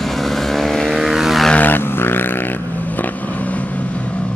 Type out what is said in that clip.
(no speech)